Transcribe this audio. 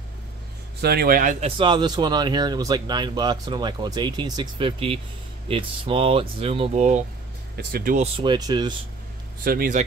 So anyway, I saw this one on here and it was like $9, and I'm like, well, it's 18650. It's small, it's zoomable, it's the dual switches, so it means I